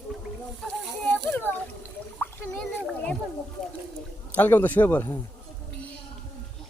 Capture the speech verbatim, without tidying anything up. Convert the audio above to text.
কালকে মতো শুয়ে পড়। হ্যাঁ।